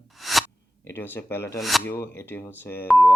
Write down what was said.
এটি হচ্ছে প্যালাটাল ভিউ, এটি হচ্ছে।